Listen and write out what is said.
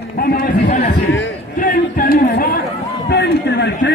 Vamos a ver si sale así. 31 va, 20 va el.